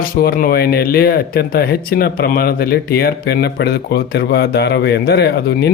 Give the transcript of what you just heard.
ಸುವರ್ಣ ವಾಹಿನಿಯಲ್ಲಿ ಅತ್ಯಂತ ಹೆಚ್ಚಿನ ಪ್ರಮಾಣದಲ್ಲಿ TRPಯನ್ನು ಪಡೆದುಕೊಳ್ಳುತ್ತಿರುವ ಧಾರಾವಾಹಿ ಎಂದರೆ ಅದು.